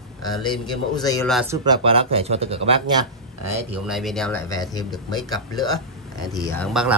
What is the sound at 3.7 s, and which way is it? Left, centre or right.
Speech, centre.